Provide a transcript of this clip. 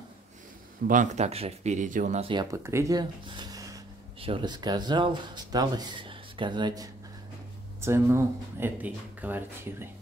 Банк также впереди у нас Yapı Kredi. Все рассказал. Осталось сказать цену этой квартиры.